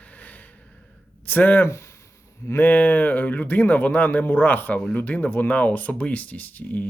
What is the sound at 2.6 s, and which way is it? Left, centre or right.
Speech, left.